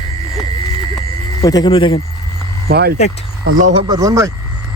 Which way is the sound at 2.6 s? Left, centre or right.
Right.